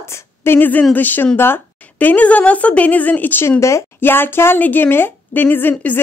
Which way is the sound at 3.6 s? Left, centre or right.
Left.